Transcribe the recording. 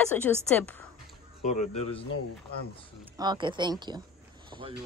That's what you step. Sorry, there is no answer. Okay, thank you. Why you